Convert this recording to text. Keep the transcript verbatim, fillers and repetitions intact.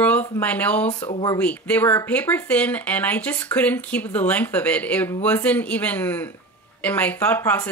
My nails were weak. They were paper thin and I just couldn't keep the length of it. It wasn't even in my thought process.